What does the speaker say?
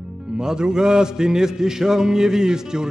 Madrugaste neste chão e viste o